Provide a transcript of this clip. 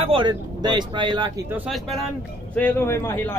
Agora 10 pra ele aqui. Tô só esperando você resolver mais lá.